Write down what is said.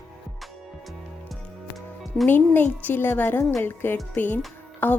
நின்னை சில வரங்கள் கேட்பேன்.